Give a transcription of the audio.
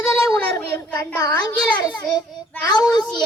விடுதலை உணர்வையும் கண்ட ஆங்கில அரசு வ.உ.சியை.